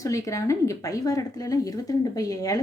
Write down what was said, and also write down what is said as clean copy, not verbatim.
சொல்லிக்கிறாங்கன்னா, நீங்கள் பை வர இடத்துல எல்லாம் 22/7.